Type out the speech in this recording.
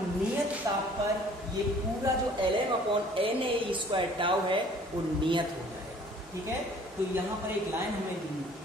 नियत ताप पर ये पूरा जो Lm upon NA square tau है वो नियत हो जाएगा। ठीक है, तो यहाँ पर एक लाइन हमें।